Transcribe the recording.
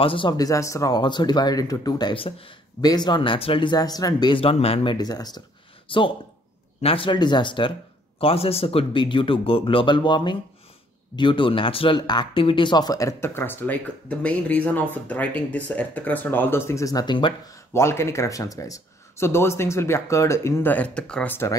Causes of disaster are also divided into two types, based on natural disaster and based on man-made disaster. So natural disaster causes could be due to global warming, due to natural activities of earth crust. Like the main reason of writing this earth crust and all those things is nothing but volcanic eruptions, guys. So those things will be occurred in the earth crust, right?